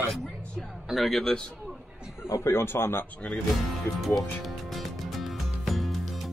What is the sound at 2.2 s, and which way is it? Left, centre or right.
Speech, left.